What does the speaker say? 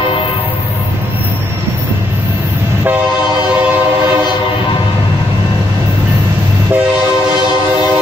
(no speech)